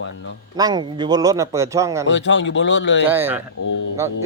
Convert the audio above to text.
วันเนาะ นั่งอยู่บนรถนะเปิดช่องกัน เปิดช่องอยู่บนรถเลย ใช่ โอ้ ก็